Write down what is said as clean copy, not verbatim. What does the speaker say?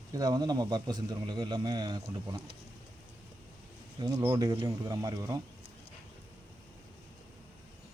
இதை வந்து நம்ம பர்பஸ் உங்களுக்கு எல்லாமே கொண்டு போகலாம். இது வந்து லோ டிகிரிலையும் கொடுக்குற மாதிரி வரும்.